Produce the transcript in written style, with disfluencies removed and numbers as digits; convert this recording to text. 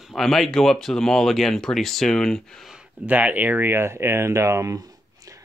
I might go up to the mall again pretty soon, that area, and